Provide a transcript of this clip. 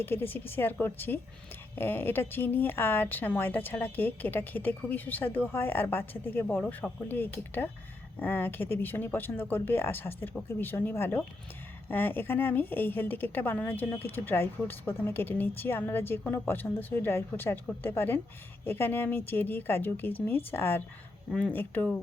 কেকের recipe share করছি। এটা চিনি আর ময়দা ছাড়া কেক। এটা খেতে খুবই সুস্বাদু হয় আর বাচ্চা থেকে বড় সকলেই এই কেকটা খেতে ভীষণই পছন্দ করবে আর স্বাস্থ্যের পক্ষে ভীষণই ভালো। এখানে আমি এই হেলদি কেকটা বানানোর জন্য কিছু ড্রাই ফ্রুটস প্রথমে কেটে নিচ্ছি। আপনারা যে কোনো পছন্দসই dry fruits add করতে পারেন। এখানে আমি চেরি, কাজু, কিশমিশ আর একটু